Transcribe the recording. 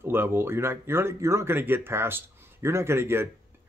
level. You're not going to get past. You're not going to get.